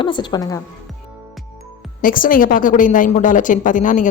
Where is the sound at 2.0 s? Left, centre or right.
Left.